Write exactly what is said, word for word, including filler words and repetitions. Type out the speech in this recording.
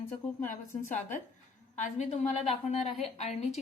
खूप मनापासून स्वागत. आज मी तुम्हाला दाखवणार आहे अळणी.